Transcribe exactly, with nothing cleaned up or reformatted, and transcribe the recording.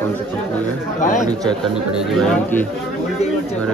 कौन सी कंपनी है, company cheque करनी पड़ेगी भाई इनकी।